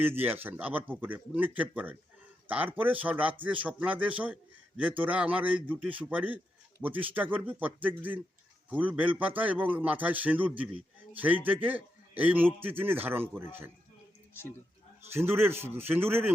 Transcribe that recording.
দিয়ে আসেন, আবার পুকুরে নিক্ষেপ করেন। তারপরে রাত্রে স্বপ্নাদেশ হয় যে তোরা আমার এই দুটি সুপারি প্রতিষ্ঠা করবি, প্রত্যেক দিন ফুল বেলপাতা এবং মাথায় সিঁদুর দিবি। সেই থেকে এই মূর্তি তিনি ধারণ করেছেন। সিঁদুরের, শুধু সিঁদুরেরই।